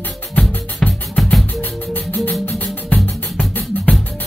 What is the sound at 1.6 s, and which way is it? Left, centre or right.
Music, left.